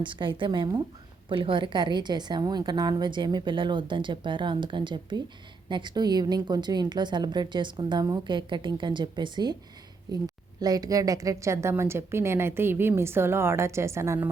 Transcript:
లంచ్కి అయితే మేము పులిహోర కర్రీ చేసాము. ఇంకా నాన్ వెజ్ ఏమీ పిల్లలు వద్దని చెప్పారు, అందుకని చెప్పి నెక్స్ట్ ఈవినింగ్ కొంచెం ఇంట్లో సెలబ్రేట్ చేసుకుందాము కేక్ కటింగ్ అని చెప్పేసి లైట్గా డెకరేట్ చేద్దామని చెప్పి నేనైతే ఇవి మీషోలో ఆర్డర్ చేశాను.